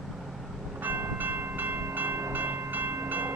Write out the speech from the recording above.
(no speech)